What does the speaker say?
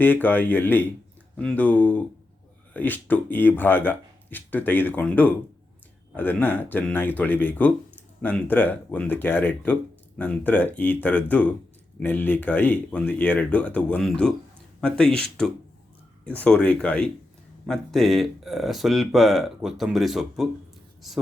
ಸೌತೆಕಾಯಿಯಲ್ಲಿ ಒಂದು ಇಷ್ಟು ಈ ಭಾಗ ಇಷ್ಟು ತೆಗೆದುಕೊಂಡು ಅದನ್ನು ಚೆನ್ನಾಗಿ ತೊಳಿಬೇಕು. ನಂತರ ಒಂದು ಕ್ಯಾರೆಟು, ನಂತರ ಈ ಥರದ್ದು ನೆಲ್ಲಿಕಾಯಿ ಒಂದು ಎರಡು ಅಥವಾ ಒಂದು, ಮತ್ತು ಇಷ್ಟು ಸೋರೆಕಾಯಿ, ಮತ್ತು ಸ್ವಲ್ಪ ಕೊತ್ತಂಬರಿ ಸೊಪ್ಪು.